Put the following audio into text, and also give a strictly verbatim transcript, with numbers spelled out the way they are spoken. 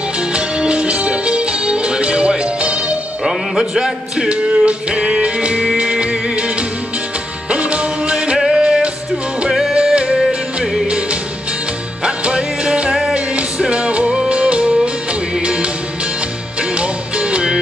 Two step. Don't let it get away. From a jack to a king, from loneliness to a wedding ring. I played an ace and I won a queen, and walked away.